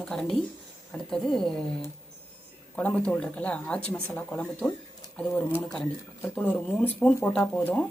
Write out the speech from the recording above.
கரண்டி. அடுத்தது குழம்புத்தூள் இருக்குல்ல, ஆச்சி மசாலா குழம்புத்தூள், அது ஒரு 3 கரண்டி. வத்தல் தூள் ஒரு 3 ஸ்பூன் போட்டால் போதும்.